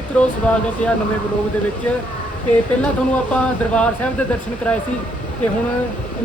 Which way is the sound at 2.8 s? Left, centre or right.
Centre.